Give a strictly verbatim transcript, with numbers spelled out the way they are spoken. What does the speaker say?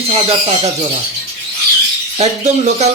হাজার টাকা জোড়া, একদম লোকাল।